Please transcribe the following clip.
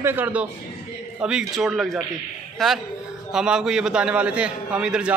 पे कर दो, अभी चोट लग जाती। खैर हम आपको ये बताने वाले थे, हम इधर जा।